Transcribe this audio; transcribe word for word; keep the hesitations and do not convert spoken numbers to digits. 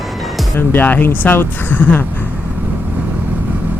Yan, biyaheng south.